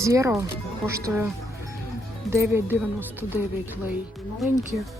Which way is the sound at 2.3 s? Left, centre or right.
Centre.